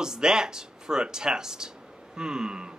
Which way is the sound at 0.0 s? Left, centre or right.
Centre.